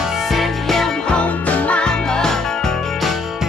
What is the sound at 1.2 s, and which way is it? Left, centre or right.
Music, left.